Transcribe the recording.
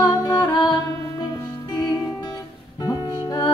Parapeshti.